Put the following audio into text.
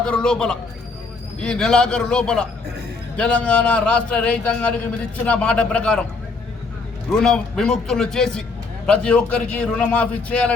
లోపల, ఈ నెలాఖరు లోపల తెలంగాణ రాష్ట్ర రైతాంగానికి మీరు ఇచ్చిన మాట ప్రకారం రుణ విముక్తులు చేసి ప్రతి ఒక్కరికి రుణమాఫీ చేయాలని.